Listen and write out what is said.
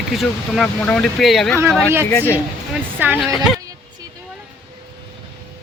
কিছু তোমরা মোটামুটি পেয়ে যাবে খাবার, আমরা বাড়ি যাচ্ছি। ঠিক আছে। আমার স্নান হয়ে গেছে।